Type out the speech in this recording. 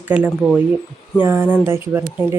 എല്ലാം പോയി. ഞാനെന്താക്കി പറഞ്ഞിട്ടുണ്ടെങ്കിൽ.